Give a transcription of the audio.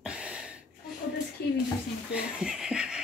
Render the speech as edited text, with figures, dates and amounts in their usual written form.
Uncle, this kiwi juice on the floor.